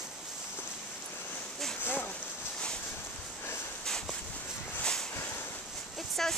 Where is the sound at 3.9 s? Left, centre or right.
Centre.